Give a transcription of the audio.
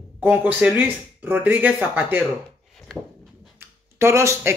Con José Luis Rodríguez Zapatero. Todos.